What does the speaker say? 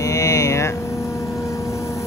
นี่ฮะ